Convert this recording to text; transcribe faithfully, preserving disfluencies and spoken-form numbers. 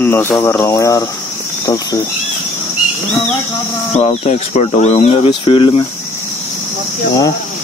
नशा कर रहा हूँ यार तब से। आप तो एक्सपर्ट हो गए होंगे अब इस फील्ड में। हाँ।